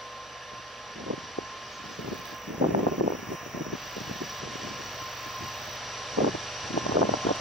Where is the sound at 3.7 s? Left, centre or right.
Centre.